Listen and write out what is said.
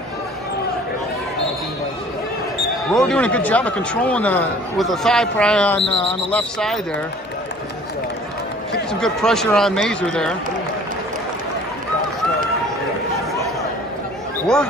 Rohrer doing a good job of controlling with a thigh pry on the left side there. Keeping some good pressure on Mazur there. Rohrer